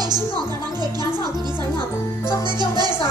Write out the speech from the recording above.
心哦，共人客惊走去，你知影无？创你叫啥？